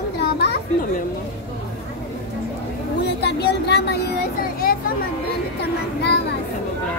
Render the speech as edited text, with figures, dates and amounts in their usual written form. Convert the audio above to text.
¿Bravas? No, mi amor. Uy, está bien brava. Y esa más grande está más brava. Está más brava.